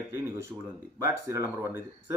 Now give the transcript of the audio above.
Negotiable ఉంది. But serial number 1 ఇది.